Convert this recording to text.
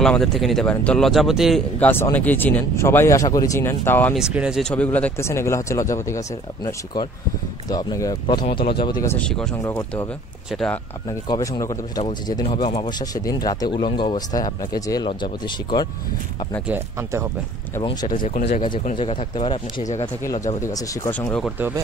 আমাদের থেকে নিতে পারেন। তো লজ্জাবতী গাছ অনেকেই চিনেন, সবাই আশা করি চিনেন। তাও আমি স্ক্রিনে যে ছবিগুলো দেখতেছেন এগুলো হচ্ছে লজ্জাবতী গাছের আপনার শিকড়। তো আপনাকে প্রথমত লজ্জাবতী গাছের শিকড় সংগ্রহ করতে হবে। সেটা আপনাকে কবে সংগ্রহ করতে হবে সেটা বলছি, যেদিন হবে অমাবস্যা সেদিন রাতে উলঙ্গ অবস্থায় আপনাকে যে লজ্জাবতীর শিকড় আপনাকে আনতে হবে এবং সেটা যে কোনো জায়গায় থাকতে পারে, আপনি সেই জায়গা থেকে লজ্জাবতী গাছের শিকড় সংগ্রহ করতে হবে।